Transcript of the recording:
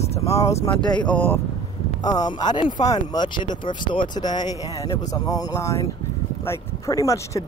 Tomorrow's my day off. I didn't find much at the thrift store today, and it was a long line. Like, pretty much to